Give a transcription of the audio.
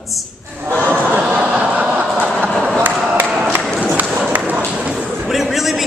Would it really be